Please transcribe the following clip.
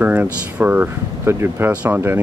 Experience for that you'd pass on to any.